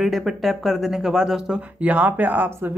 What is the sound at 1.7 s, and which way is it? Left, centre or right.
Speech, right.